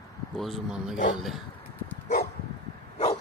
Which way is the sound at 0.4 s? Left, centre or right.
Centre.